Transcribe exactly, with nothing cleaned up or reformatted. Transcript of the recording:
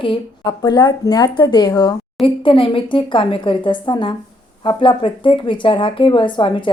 की आपला ज्ञात देह नित्यनैमित्तिक कामे करीत असताना आपला प्रत्येक विचार हा केवळ स्वामी.